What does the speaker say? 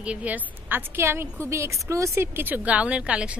Viewers, আজকে আমি খুবই এক্সক্লুসিভ কিছু গাউনের কালেকশন।